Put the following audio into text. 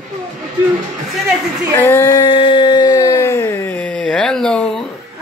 Hey, hello.